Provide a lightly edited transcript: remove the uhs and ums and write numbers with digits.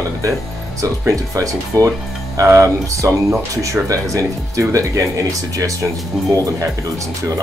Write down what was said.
Of the bed, so it was printed facing forward. So I'm not too sure if that has anything to do with it. Again, any suggestions, more than happy to listen to, and